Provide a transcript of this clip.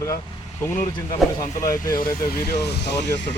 పుంగనూరు చింతామణి సంతలో అయితే ఎవరైతే వీడియో కవర్ చేస్తాడో.